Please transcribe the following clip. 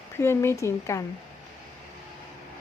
เพื่อนไม่ทิ้งกัน